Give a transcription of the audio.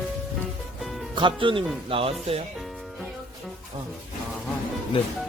갑조님 나왔어요? 네.